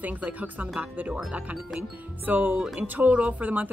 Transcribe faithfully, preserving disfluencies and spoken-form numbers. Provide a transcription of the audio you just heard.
Things like hooks on the back of the door, that kind of thing. So in total for the month